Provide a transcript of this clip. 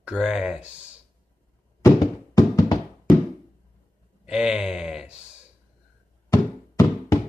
Grass. Ass.